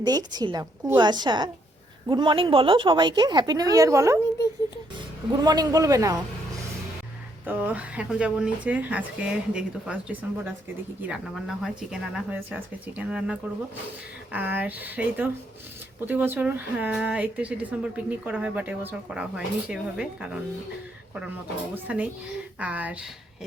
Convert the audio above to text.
দেখছিলাম কুয়াশা। Good morning বলো সবাইকে, happy new year বলো। গুড মর্নিং বলবে না? তো এখন যাব নিচে। আজকে যেহেতু 1 ডিসেম্বর, আজকে দেখি কি রান্না বান্না হয়। চিকেন আনা হয়েছে, আজকে চিকেন রান্না করব। আর এই তো প্রতি বছর 31শে ডিসেম্বর পিকনিক করা হয়, বাট এবছর করা হয়নি সেভাবে, কারণ করার মতো অবস্থা নেই। আর।